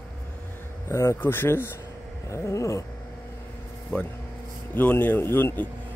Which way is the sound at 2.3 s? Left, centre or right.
Left.